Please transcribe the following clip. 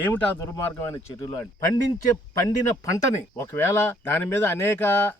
ఏమిటా దుర్మార్గమైన చర్యలు అంటే పండిన పంటని ఒకవేళ దాని మీద అనేక